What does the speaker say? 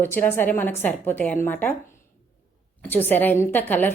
వచ్చినా సరే మనకు సరిపోతాయి అన్నమాట. చూసారా ఎంత కలర్.